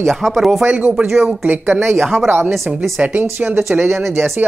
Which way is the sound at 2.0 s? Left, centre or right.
Centre.